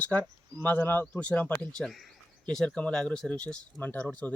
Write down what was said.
नमस्कार, माझं नाव तुळशीराम पाटील चंद, केशर Kamal agro services, Mantha road, Chaudhari.